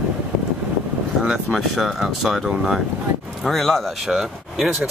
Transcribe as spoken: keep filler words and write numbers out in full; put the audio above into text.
I left my shirt outside all night. I really like that shirt. You know it's gonna